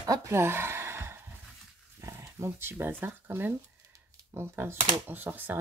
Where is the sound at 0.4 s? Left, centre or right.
Right.